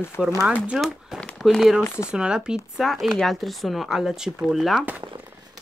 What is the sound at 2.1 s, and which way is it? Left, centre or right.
Speech, centre.